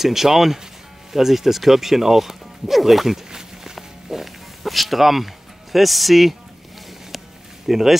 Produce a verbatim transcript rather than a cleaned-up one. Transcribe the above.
Schauen, dass ich das Körbchen auch entsprechend stramm festziehe. Den Rest